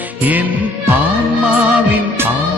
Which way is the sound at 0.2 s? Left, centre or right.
Right.